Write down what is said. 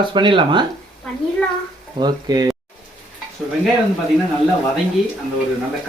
பண்ணிடலாமா? பண்ணிடலாம். Okay. So வெங்காயம் வந்து பார்த்தீங்கன்னா நல்லா வதங்கி அந்த ஒரு நல்ல